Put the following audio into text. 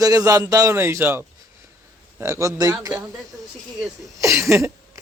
আগে জানতাও না এইসব, এখন দেখ। শিখে গেছি।